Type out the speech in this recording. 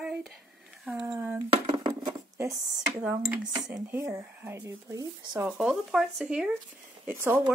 And this belongs in here, I do believe. So all the parts are here. It's all